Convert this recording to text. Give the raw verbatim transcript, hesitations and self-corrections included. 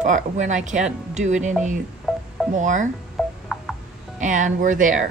When I can't do it anymore. And we're there.